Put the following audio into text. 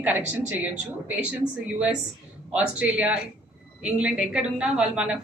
Correction చేయొచ్చు. Patients US, Australia, England ఎక్కడున్నా వాళ్ళు మన